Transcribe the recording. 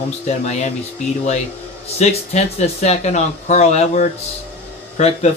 Homestead Miami Speedway. 6/10 of a second on Carl Edwards. Craig.